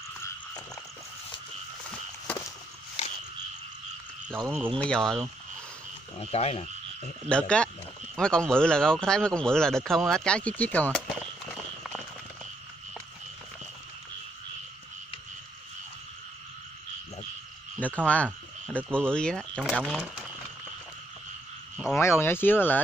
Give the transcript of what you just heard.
Lội con rụng cái giò luôn. Con cái nè. Đực á. Mấy con bự là có thấy mấy con bự là đực không, ếch cái chít chít không à. Đực. Đực không à? Đực bự bự vậy đó, trọng trọng luôn. Còn mấy con nhỏ xíu là.